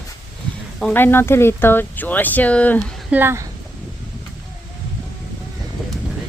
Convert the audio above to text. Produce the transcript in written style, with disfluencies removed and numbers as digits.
Ua nqaij noj thiaj li tau tsuav xyaw laj.